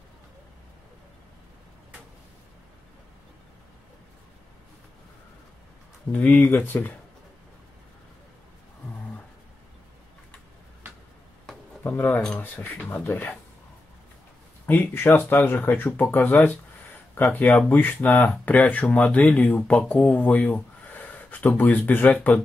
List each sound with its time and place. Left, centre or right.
6.1 s speech: left
11.8 s speech: left
14.7 s speech: left